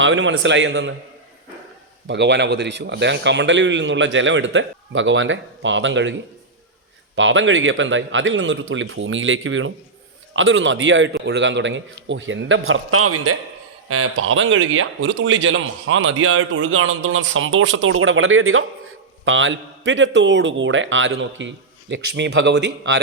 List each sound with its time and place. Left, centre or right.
0.0 s a man's voice: right
2.0 s a man's voice: right
7.2 s a man's voice: right